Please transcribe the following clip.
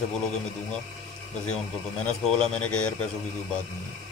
बोलोगे मैं दूंगा, बस ये ऑन कर दो। मैंने उसको बोला, मैंने कहा यार पैसों की कोई बात नहीं है।